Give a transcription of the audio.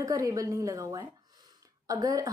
का लेबल नहीं लगा हुआ है। अगर।